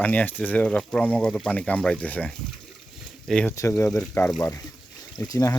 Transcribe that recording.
পানি আসতেছে, ওরা ক্রমাগত পানি কামড়াইতেছে। এই হচ্ছে যে ওদের কারবার। এই চীনা।